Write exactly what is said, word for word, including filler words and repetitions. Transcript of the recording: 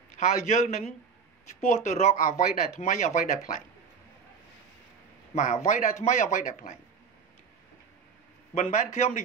ហើយយើងនឹងឆ្ពោះទៅរកអ្វីដែលថ្មីអ្វីដែលប្លែកបាទអ្វីដែលថ្មីអ្វីដែលប្លែកមិនមែនខ្ញុំ។